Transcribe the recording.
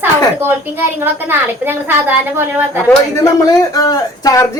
Sound ക്വാളിറ്റിയും കാര്യങ്ങളൊക്കെ നാളെ. ഇപ്പൊ ഞങ്ങൾ സാധാരണ പോലെ അപ്പൊ ഇത് നമ്മള് ചാർജ്.